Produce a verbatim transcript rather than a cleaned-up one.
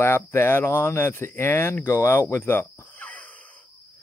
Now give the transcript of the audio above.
Slap that on at the end, go out with a.